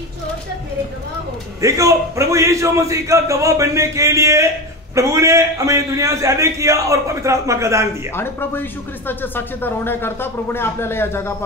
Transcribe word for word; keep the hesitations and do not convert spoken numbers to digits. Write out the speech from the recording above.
छोर तक मेरे गवाह होगे। देखो, प्रभु यीशु मसीह का गवाह बनने के लिए प्रभु ने हमें दुनिया से अलग किया और पवित्र आत्मा का दान दिया। आणि प्रभू येशू ख्रिस्ताचे साक्षीदार होण्याकरता प्रभूने आपल्याला या जगापासून.